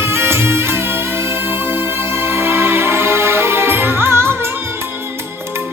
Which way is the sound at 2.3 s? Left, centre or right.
Right.